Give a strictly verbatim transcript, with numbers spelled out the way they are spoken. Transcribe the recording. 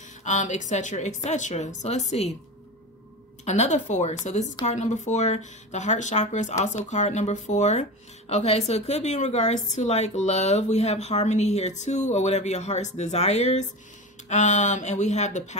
um, et cetera, et cetera. So let's see. Another four. So this is card number four. The heart chakra is also card number four. Okay, so it could be in regards to like love. We have harmony here too, or whatever your heart's desires. Um, and we have the